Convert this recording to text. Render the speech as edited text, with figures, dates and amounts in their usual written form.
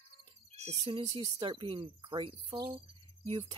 As soon as you start being grateful, you've